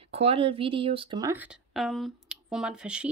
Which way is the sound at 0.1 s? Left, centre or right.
Right.